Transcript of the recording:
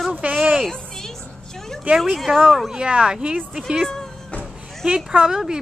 Little face. There we go. Yeah, he'd probably be.